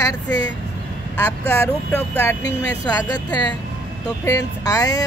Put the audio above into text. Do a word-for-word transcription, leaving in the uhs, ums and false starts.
से आपका roof top gardening में स्वागत है। तो फ्रेंड्स आए।